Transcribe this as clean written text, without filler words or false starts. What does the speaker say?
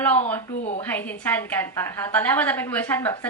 รอดู High Tension กันนะคะ ตอนแรกว่าจะเป็นเวอร์ชันแบบ